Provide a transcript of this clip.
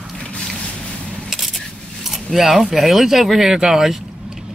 Yeah, Haley's over here, guys.